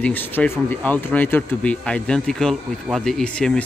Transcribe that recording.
Straight from the alternator to be identical with what the ECM is.